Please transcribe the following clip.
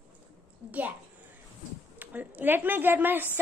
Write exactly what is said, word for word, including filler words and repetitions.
Yeah. Let me get my.